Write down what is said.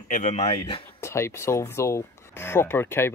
ever made. Tape solves all. Proper cable.